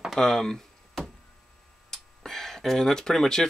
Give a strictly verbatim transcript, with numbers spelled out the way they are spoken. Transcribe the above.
Um, and that's pretty much it.